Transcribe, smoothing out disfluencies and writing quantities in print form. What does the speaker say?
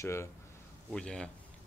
Ugye.